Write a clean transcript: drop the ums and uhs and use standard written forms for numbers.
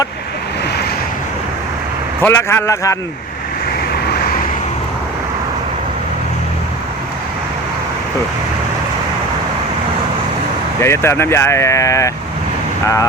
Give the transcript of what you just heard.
คนละคันละคัน เดี๋ยวจะเติมน้ำยาแอร์